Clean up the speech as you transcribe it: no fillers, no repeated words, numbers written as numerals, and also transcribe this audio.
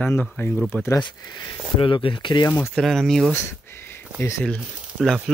Hay un grupo atrás, pero lo que quería mostrar, amigos, es la flor.